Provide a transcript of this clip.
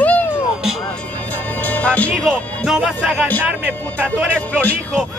Amigo, no vas a ganarme, puta, tú eres prolijo.